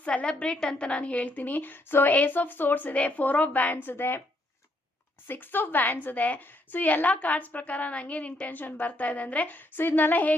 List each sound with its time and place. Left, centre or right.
0.0 s a woman's voice: centre
5.3 s a woman's voice: left